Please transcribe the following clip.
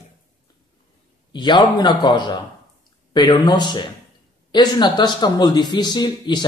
Hi ha alguna cosa, però no sé. És una tasca molt difícil i.